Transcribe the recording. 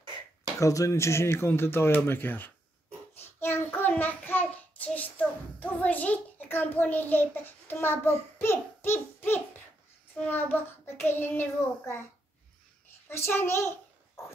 Kallzoni qysh jeni konë te daja me kerr. Jam konë me kerr qështu, tu vozit e kam po një lepe, tu ma bo pip, pip, pip. Tu ma bo me kerrin e vogël. Ma shani.